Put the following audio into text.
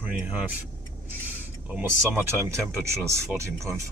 We have almost summertime temperatures, 14.5.